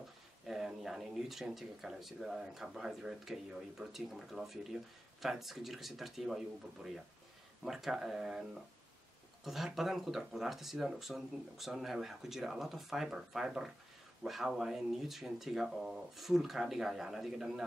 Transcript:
Yani nutrientiga kale sida carbohydrate-ka iyo proteinka marka loo fiiriyo, fatska jirka si tartiiba ayuu u burburiyaa. Marka qudaar badan ku dar. Qudaarta sidaan ogsoonahay waxaa ku jira a lot of fiber. Fiber waxaa waaye nutrientiga oo full kaa dhigaya, yani adiga dhan.